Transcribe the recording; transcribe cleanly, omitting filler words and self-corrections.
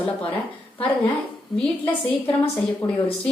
சொல்ல போறேன். பாருங்க, வீட்டுல சீக்கிரமா செய்யக்கூடிய ஒரு